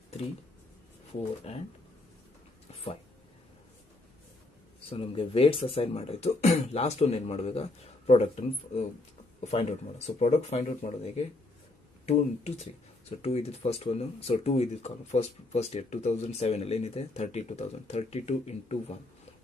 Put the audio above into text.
3, 4 and 5. So ನಮಗೆ weights assign ಮಾಡಾಯಿತು. Last ಒಂದು ಏನು ಮಾಡಬೇಕಾ? ಪ್ರಾಡಕ್ಟನ್ನು ಫೈಂಡ್ ಔಟ್ ಮಾಡೋದು. So product find out ಮಾಡೋದು ಹೇಗೆ? 2 into 3. So 2 ಇದ್ದಿದ್ದು first one, so 2 ಇದ್ದಿದ್ದು column first year 2007ರಲ್ಲಿ ಏನಿದೆ? 32,000, 32 into 1.